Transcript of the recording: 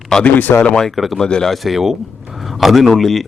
അതിവിശാലമായി കിടക്കുന്ന ജലാശയവും അതിനുള്ളിൽ